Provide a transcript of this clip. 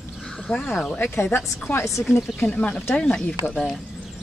Wow, okay, that's quite a significant amount of donut you've got there.